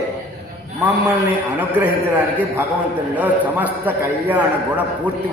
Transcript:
మమ్మల్ని అనుగ్రహించడానికి భగవంతునిలో సమస్త కళ్యాణ గుణ పూర్తి.